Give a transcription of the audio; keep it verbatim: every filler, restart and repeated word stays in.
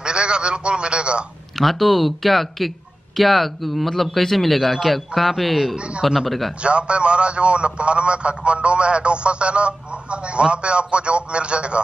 मिलेगा, बिल्कुल मिलेगा। हाँ, तो क्या क्या, क्या मतलब कैसे मिलेगा, क्या कहाँ पे करना पड़ेगा? जहाँ पे महाराज वो नेपाल में काठमांडू में हेड ऑफिस है ना, वहाँ पे आपको जॉब मिल जाएगा।